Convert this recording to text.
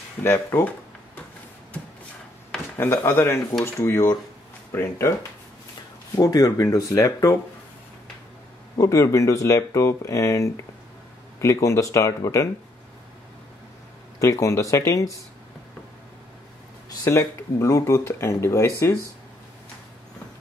laptop and the other end goes to your printer. Go to your Windows laptop. Go to your Windows laptop and click on the start button. Click on the settings. Select Bluetooth and devices.